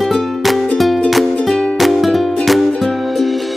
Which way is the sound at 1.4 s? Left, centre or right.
Centre.